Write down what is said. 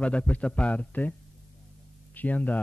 Da questa parte, ci andava.